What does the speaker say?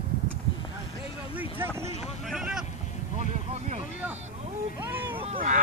There you go, Lee, take it, Lee. Go, Leo, go, Leo.